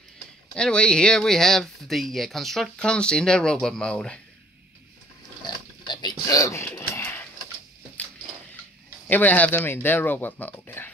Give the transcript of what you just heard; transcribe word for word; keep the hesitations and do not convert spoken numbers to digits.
Anyway, here we have the uh, Constructicons in their robot mode. Uh, let me, uh, here we have them in their robot mode.